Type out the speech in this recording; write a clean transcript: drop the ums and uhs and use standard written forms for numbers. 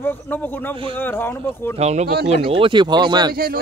นพคุณนพคุณเออทองนพคุณ ทองนพคุณโอ้ชื่อเพราะมาก